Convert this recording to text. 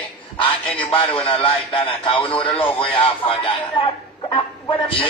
And anybody weh nuh like Donna, 'cause we know di love weh yuh have for Donna. Yeah.